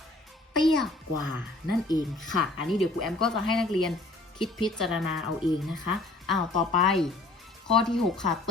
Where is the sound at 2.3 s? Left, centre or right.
Centre.